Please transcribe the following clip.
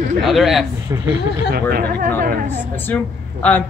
Another F word that we can all kind of assume.